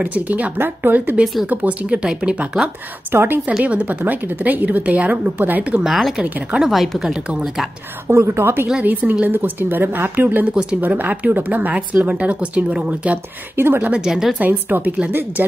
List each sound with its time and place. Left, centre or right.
0.0 s speech: right
1.2 s speech: centre
1.5 s speech: right
3.1 s a woman's voice: right
5.9 s speech: centre
6.2 s speech: right
6.6 s speech: centre
8.1 s a woman's voice: right
8.8 s speech: right
14.0 s speech: centre
14.4 s speech: right